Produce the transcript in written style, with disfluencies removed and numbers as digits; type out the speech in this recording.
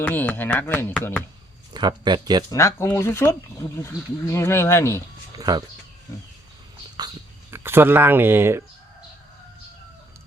ตัวนี้ให้หนักเลยนี่ตัวนี้ ครับ87 หนักกว่าหมูสุดๆอยู่ในแผ่นนี้ ครับ ส่วนล่างนี่